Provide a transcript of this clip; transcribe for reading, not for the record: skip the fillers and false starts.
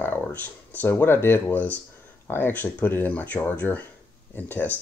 Hours. So what I did was I actually put it in my charger and tested.